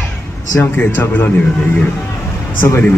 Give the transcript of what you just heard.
希望可以照顾到你们每一个人，送给你们。